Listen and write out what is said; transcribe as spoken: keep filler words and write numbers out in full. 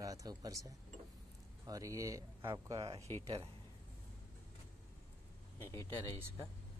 रहा था ऊपर से। और ये आपका हीटर है, ये हीटर है इसका।